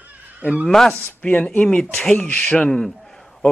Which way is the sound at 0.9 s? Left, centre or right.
Left.